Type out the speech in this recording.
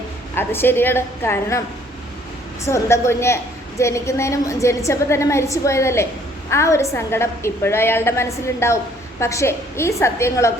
അത് ശരിയാണ്. കാരണം സ്വന്തം കുഞ്ഞ് ജനിച്ചപ്പോൾ തന്നെ മരിച്ചു പോയതല്ലേ. ആ ഒരു സങ്കടം ഇപ്പോഴും അയാളുടെ മനസ്സിലുണ്ടാവും. പക്ഷേ ഈ സത്യങ്ങളൊക്കെ